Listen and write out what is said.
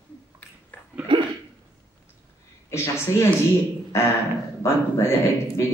الشخصية دي برضو بدأت من.